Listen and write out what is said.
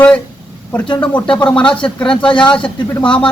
प्रचंड मोठ्या प्रमाणात शेतकऱ्यांचा ह्या शक्तीपीठ महामार्ग.